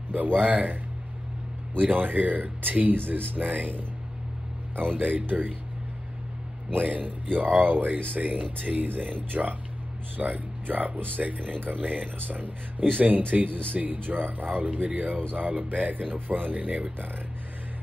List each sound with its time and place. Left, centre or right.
0.1 s speech: right
1.8 s speech: right
6.7 s speech: right